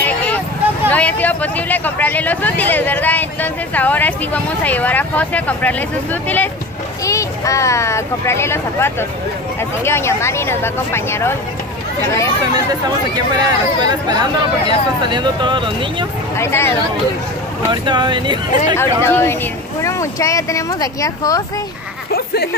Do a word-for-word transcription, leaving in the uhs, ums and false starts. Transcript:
No había sido posible comprarle los útiles, ¿verdad? Entonces ahora sí vamos a llevar a José a comprarle sus útiles y a comprarle los zapatos. Así que doña Mari nos va a acompañar hoy. Justamente estamos aquí afuera de la escuela esperándolo porque ya están saliendo todos los niños. Ahorita, ahorita va a venir. Ahorita va a venir. Bueno, muchacha, ya tenemos aquí a José. José.